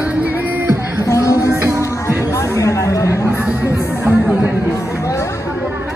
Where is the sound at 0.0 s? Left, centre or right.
Right.